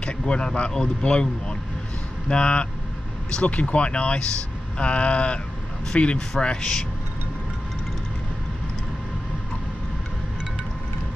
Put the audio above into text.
Kept going on about, oh, the blown one. Nah, it's looking quite nice. I'm feeling fresh.